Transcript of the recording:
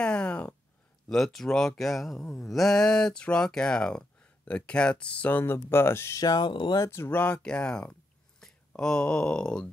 Out. Let's rock out, let's rock out. The cats on the bus shout, let's rock out. All